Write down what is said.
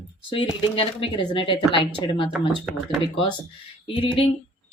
So ఈ reading కనుక మీకు రెజనేట్ అయితే లైక్ చేయడం మాత్రం మర్చిపోవద్దు. Because ఈ రీడింగ్